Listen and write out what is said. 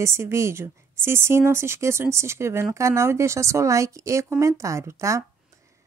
Desse vídeo? Se sim, não se esqueçam de se inscrever no canal e deixar seu like e comentário, tá?